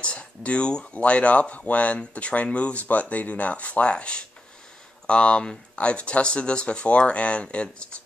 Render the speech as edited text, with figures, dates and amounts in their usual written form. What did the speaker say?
Do light up when the train moves, but they do not flash. I've tested this before and it's